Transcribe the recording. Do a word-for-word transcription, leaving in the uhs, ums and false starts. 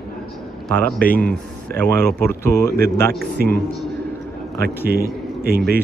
Parabéns, é um aeroporto de Daxing, aqui em Beijing.